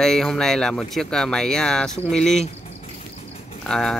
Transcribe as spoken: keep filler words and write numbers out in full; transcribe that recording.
Đây hôm nay là một chiếc máy xúc mini. À,